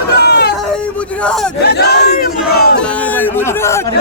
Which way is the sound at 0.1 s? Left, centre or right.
Left.